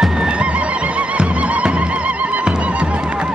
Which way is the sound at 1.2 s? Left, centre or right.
Right.